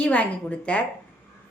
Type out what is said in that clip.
Tea வாங்கி கொடுத்தார்.